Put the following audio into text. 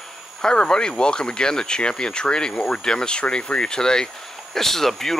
Hi everybody, welcome again to Champion Trading. What we're demonstrating for you today, this is a beautiful